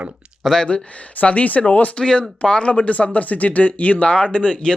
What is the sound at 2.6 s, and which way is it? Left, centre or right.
Speech, left.